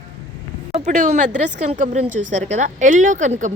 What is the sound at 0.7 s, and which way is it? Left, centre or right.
A woman's voice, right.